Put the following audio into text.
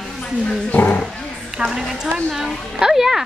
Having a good time though. Oh yeah.